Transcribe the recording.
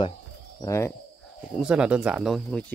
Đấy, cũng rất là đơn giản thôi, nuôi.